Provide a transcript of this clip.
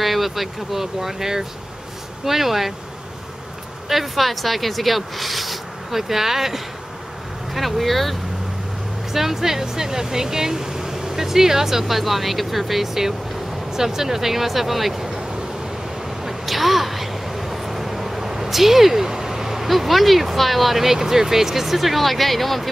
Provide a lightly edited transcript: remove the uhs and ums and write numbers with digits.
With like a couple of blonde hairs. Well, anyway, every 5 seconds you go like that. Kind of weird. Because I'm sitting there thinking, because she also applies a lot of makeup to her face too. So I'm sitting there thinking to myself, I'm like, oh my god, dude, no wonder you apply a lot of makeup to your face, because since they're going like that, you don't want people.